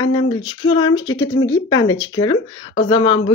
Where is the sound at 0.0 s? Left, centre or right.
Centre.